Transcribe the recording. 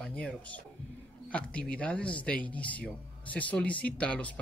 Compañeros. Actividades de inicio. Se solicita a los